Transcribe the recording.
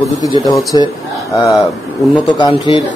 পদ্ধতি, যেটা হচ্ছে উন্নত কান্ট্রির।